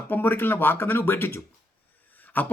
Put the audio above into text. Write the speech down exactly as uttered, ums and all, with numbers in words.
അപ്പം മുറിക്കലിന്റെ വാക്ക് തന്നെ ഉപേക്ഷിച്ചു.